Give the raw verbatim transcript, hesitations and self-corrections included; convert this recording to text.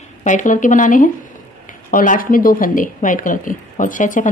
White colour के बनाने हैं और लास्ट में दो फंदे वाइट कलर के और छः छः।